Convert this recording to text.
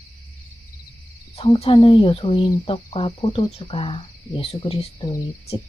성찬의 요소인 떡과 포도주가 예수 그리스도의